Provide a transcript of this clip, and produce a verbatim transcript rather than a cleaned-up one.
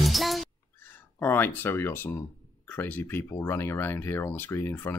All right, so we got some crazy people running around here on the screen in front of